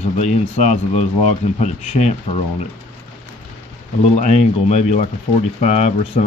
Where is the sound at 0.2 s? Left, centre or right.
Left.